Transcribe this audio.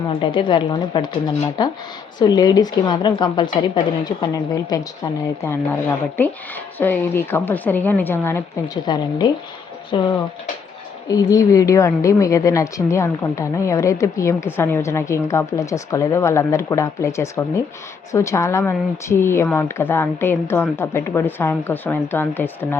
Amount అయితే త్వరలోనే పడుతుందన్నమాట. So లేడీస్కి మాత్రం కంపల్సరీ 10 నుంచి 12,000 పెంచుతానని అయితే అన్నారు కాబట్టి, సో ఇది కంపల్సరీగా నిజంగానే పెంచుతారండి. సో ఇది వీడియో అండి, మీకైతే నచ్చింది అనుకుంటాను. ఎవరైతే పిఎం కిసాన్ యోజనకి ఇంకా అప్లై చేసుకోలేదో వాళ్ళందరూ కూడా అప్లై చేసుకోండి. సో చాలా మంచి అమౌంట్ కదా, అంటే ఎంతో అంత పెట్టుబడి సాయం కోసం ఎంతో అంత ఇస్తున్నారు.